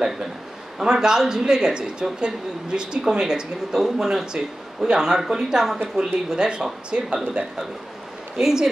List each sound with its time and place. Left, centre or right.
0.7 s speech: centre
8.4 s speech: centre